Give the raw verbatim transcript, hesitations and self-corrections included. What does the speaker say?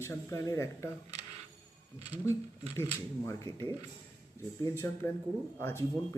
Pension প্ল্যানের একটা হুড়ি উঠেছে মার্কেটে যে পেনশন প্ল্যান করুন, আজীবন।